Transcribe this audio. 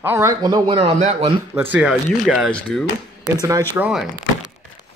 All right, well, no winner on that one. Let's see how you guys do in tonight's drawing.